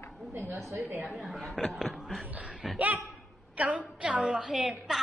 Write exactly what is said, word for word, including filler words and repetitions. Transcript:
咁定個水地下邊係一咁撞落去爆。